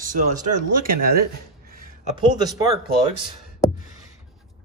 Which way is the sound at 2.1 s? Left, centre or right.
Centre.